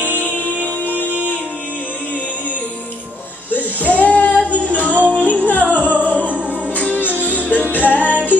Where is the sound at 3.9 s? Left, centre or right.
Left.